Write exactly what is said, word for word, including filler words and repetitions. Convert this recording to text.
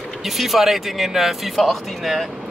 Je FIFA rating in uh, FIFA achttien uh,